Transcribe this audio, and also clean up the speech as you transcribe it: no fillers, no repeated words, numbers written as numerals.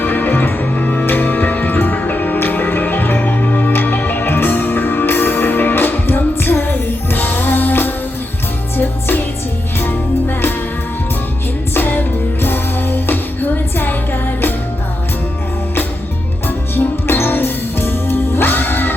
หลงเธออีกแล้ว ทุกทีที่หันมา เห็นเธอเมื่อไร หัวใจก็เริ่มอ่อนแอ ยิ้มมาอย่างนี้